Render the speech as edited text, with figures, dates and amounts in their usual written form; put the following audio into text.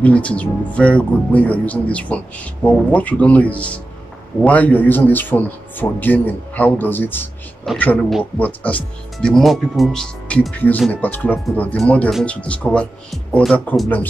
Abilities will be very good when you are using this phone. But what you don't know is why you are using this phone for gaming, how does it actually work? But as the more people keep using a particular product, the more they are going to discover other problems.